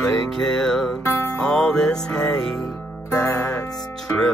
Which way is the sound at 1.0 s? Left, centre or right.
Left.